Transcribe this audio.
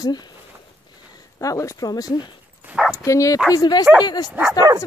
That looks promising. Can you please investigate the status of